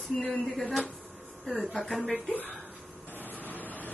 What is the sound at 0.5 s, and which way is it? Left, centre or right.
Speech, centre.